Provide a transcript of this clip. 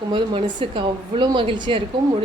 போது மனசுக்கு அவ்வளோ மகிழ்ச்சியாக இருக்கும்.